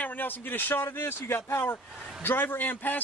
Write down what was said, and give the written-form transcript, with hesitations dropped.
Cameron Nelson get a shot of this. You got power driver and passenger.